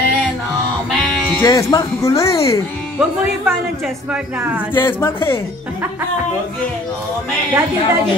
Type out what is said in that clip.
Si Jesmark, gulo eh. Huwag mo hipa ng chest mark na. Si Jesmark eh. Daddy, daddy.